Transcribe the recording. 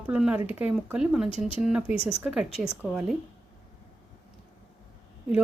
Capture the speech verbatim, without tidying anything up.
లోపల ఉన్న అరటికాయ ముక్కల్ని మనం చిన్న చిన్న పీసెస్గా కట్ చేసుకోవాలి.